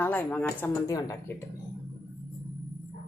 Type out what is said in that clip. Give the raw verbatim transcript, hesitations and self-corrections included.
നാളായി മാങ്ങാ ചമ്മന്തി ഉണ്ടാക്കിയിട്ട്.